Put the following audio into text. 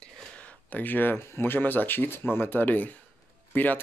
Takže můžeme začít. Máme tady Pirate.